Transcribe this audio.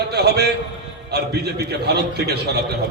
হবে আর বিজেপিকে ভারত থেকে সরাতে হবে।